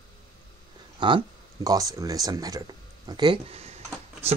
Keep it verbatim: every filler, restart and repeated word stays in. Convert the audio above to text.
On Gauss elimination method. Okay. So.